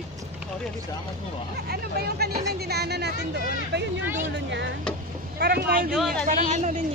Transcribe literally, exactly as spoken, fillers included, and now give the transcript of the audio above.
Ano ba yung kaninang dinaanan natin doon? Iba yun yung dulo niya. Parang mall din niya. Parang ano din.